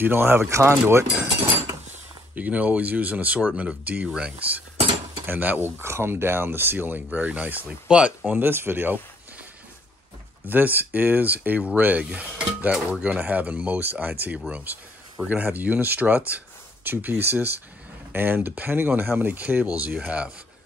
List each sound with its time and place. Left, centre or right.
0.0 s speech: right
0.5 s speech: right
2.3 s speech: right
5.8 s speech: right
7.1 s speech: right
8.3 s speech: right
10.4 s speech: right